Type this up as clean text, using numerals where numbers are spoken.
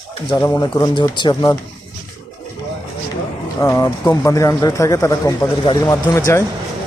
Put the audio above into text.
যারা মনে করেন যে হচ্ছে আপনার কোম্পানির আন্ডারে থাকে, তারা কোম্পানির গাড়ির মাধ্যমে যায়।